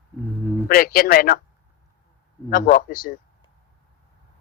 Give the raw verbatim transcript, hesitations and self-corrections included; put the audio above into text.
อืม บ่ได้เขียนไว้เนาะ เราบอกซื่อ